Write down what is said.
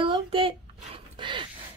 Loved it.